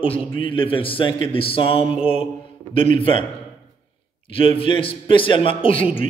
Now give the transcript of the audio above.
Aujourd'hui, le 25 décembre 2020. Je viens spécialement aujourd'hui.